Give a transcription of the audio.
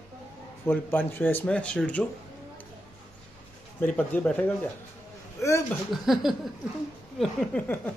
Full पंच face में शीटजू। मेरी पत्नी बैठेगा क्या?